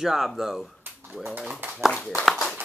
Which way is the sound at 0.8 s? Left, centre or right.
Right.